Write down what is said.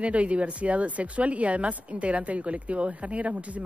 Género y Diversidad Sexual y además integrante del colectivo Ovejas Negras. Muchísimas